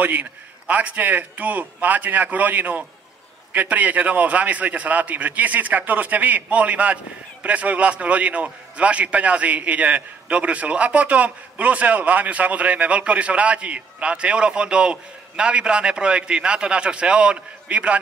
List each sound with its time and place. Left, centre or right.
0.0 s a man's voice: right